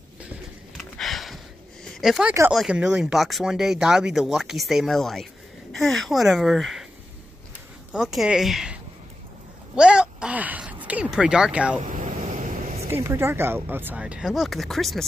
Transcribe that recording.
If I got like $1 million one day, that would be the luckiest day of my life. Whatever. Okay. Well, it's getting pretty dark out. It's getting pretty dark out outside. And look, the Christmas.